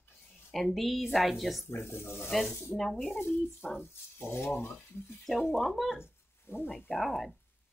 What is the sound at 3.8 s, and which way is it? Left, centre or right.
Speech, left.